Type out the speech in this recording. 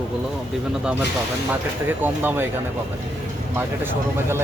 ওগুলো বিভিন্ন দামের পাবেন, মার্কেট থেকে কম দামে এখানে পাবেন। মার্কেটে শোরুমে গেলে।